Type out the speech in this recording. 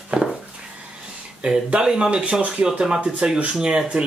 Dalej mamy książki o tematyce już nie tyle